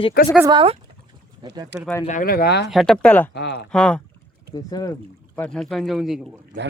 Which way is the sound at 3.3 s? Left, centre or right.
Left.